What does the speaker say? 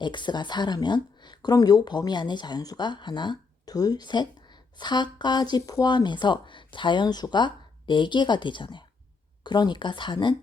X가 4라면 그럼 요 범위 안에 자연수가 하나, 둘, 셋, 4까지 포함해서 자연수가 4개가 되잖아요. 그러니까 4는